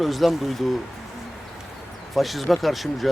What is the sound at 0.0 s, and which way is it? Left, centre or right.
Speech, centre.